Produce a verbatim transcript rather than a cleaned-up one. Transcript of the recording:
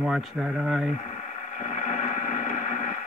Watch that eye.